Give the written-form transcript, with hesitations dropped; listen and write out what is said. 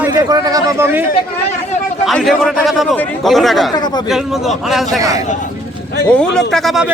করে টাকা পাবো আমি করে টাকা পাবো। কত টাকা? 2,500 টাকা। বহু লোক টাকা পাবে।